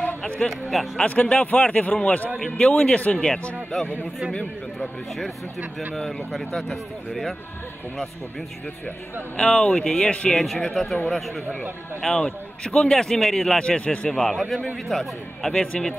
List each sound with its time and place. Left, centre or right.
0.5 s speech: centre
1.0 s speech: left
4.3 s a man's voice: centre
5.9 s a man's voice: centre
9.4 s a man's voice: centre
10.3 s a man's voice: centre
13.6 s a man's voice: left